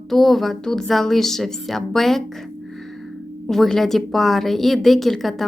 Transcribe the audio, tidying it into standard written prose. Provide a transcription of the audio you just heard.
Готова. Тут залишився бек у вигляді пари і декілька там.